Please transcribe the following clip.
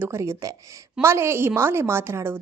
ಕರೆಯುತ್ತೆ. ಈ ಮಾಲೆ ಮಾತನಾಡುವುದು.